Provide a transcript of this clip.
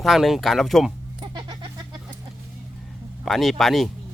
ทางหนึ่งการรับชม ป่านี่ป่านี่